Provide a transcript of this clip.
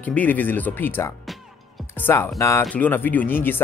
Mbili hivi zilizopita, sawa, na tuliona video nyingi.